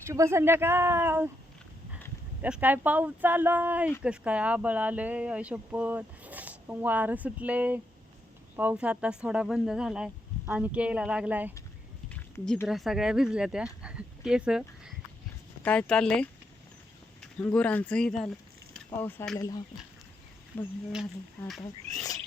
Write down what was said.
शुभ संध्याकाळ. कस काय पाऊस चालू आहे, कस काय आबळ आलंय, शपथ वारं सुटले. पाऊस आताच थोडा बंद झालाय आणि यायला लागलाय. जिबरा सगळ्या भिजल्या त्या केस. काय चाललंय गुरांचंही झालं, पाऊस आलेला होता, बंद झालं आता.